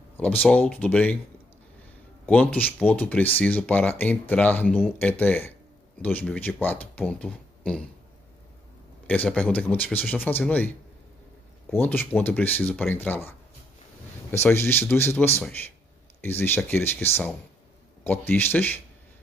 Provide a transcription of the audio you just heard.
Olá pessoal, tudo bem? Quantos pontos preciso para entrar no ETE 2024.1? Essa é a pergunta que muitas pessoas estão fazendo aí. Quantos pontos eu preciso para entrar lá? Pessoal, existem duas situações. Existem aqueles que são cotistas.